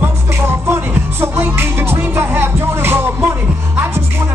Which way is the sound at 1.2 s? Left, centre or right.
Right.